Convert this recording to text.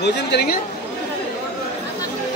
भोजन करेंगे।